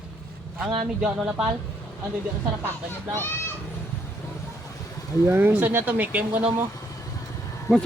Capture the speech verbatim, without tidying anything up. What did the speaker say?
Ang ami dyan, no lapal. Ano dito sa rapakan niya daw. Ayan. Gusto niya tumikim ko no mo. Mas